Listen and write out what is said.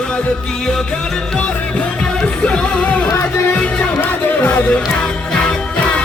화들 뛰어가는 너를 보면서 화들짝 화들 화들.